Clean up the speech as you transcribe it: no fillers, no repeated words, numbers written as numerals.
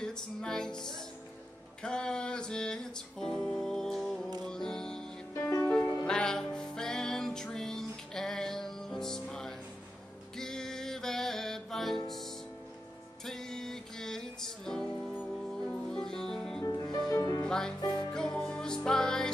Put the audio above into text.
It's nice, 'cause it's holy. Laugh and drink and smile. Give advice, take it slowly. Life goes by.